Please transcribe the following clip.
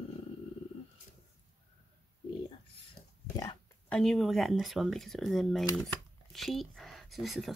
Yes. Yeah. I knew we were getting this one because it was in May's cheat. So this is the